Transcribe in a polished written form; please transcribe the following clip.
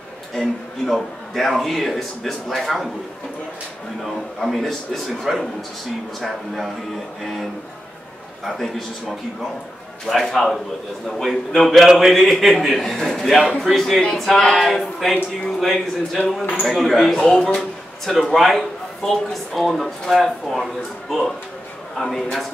And you know, down here, it's this Black Hollywood. Yeah. You know, I mean, it's incredible to see what's happening down here, and I think it's just gonna keep going. Black Hollywood. There's no better way to end it. Yeah, appreciate the time. Thank you, ladies and gentlemen. He's going to be over to the right. Focus on the platform, his book. I mean, that's.